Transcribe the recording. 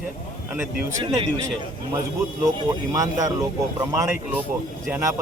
અને દિવસે ને દિવસે મજબૂત લોકો, ઈમાનદાર લોકો, પ્રમાણિક લોકો જેના પર.